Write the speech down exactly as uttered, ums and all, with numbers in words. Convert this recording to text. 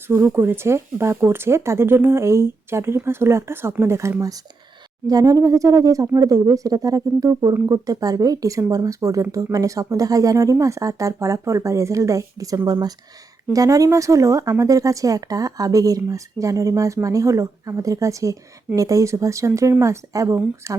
শুরু করেছে বা করছে, তাদের জন্য এই জানুয়ারি মাস হলো একটা স্বপ্ন দেখার মাস। জানুয়ারি মাসে যারা যে স্বপ্নটা দেখবে সেটা তারা কিন্তু পূরণ করতে পারবে ডিসেম্বর মাস পর্যন্ত। মানে স্বপ্ন দেখায় জানুয়ারি মাস আর তার ফলাফল বা রেজাল্ট দেয় ডিসেম্বর মাস। জানুয়ারি মাস হলো আমাদের কাছে একটা আবেগের মাস। জানুয়ারি মাস মানে হলো আমাদের কাছে নেতাজি সুভাষচন্দ্রের মাস এবং।